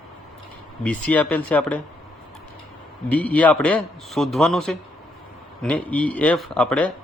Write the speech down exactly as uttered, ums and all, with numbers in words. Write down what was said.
BC આપેલ છે આપણે, ડીઈ આપણે શોધવાનો છે ને ઈ એફ આપણે.